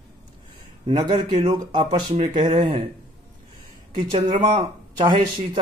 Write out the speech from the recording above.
नगर के लोग आपस में कह रहे हैं कि चंद्रमा चाहे सीता।